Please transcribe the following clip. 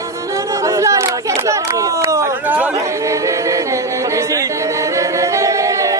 Slow, okay, slow. Music.